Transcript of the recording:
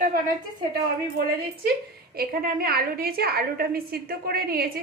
বানাচ্ছি সেটাও আমি বলে দিচ্ছি। এখানে আমি আলু নিয়েছি, আলুটা আমি সিদ্ধ করে নিয়েছি।